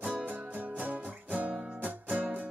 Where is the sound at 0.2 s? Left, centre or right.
Right.